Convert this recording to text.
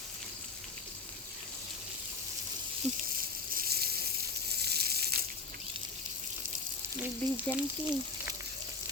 May bijan ki.